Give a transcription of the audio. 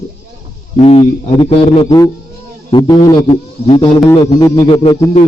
ఈ అధికారులకు, ఉద్యోగులకు జీతాలలో సందీప్ మీకు ఎప్పుడు వచ్చింది?